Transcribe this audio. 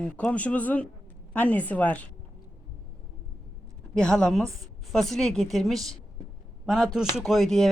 Komşumuzun annesi var. Bir halamız. Fasulye getirmiş. Bana turşu koy diye.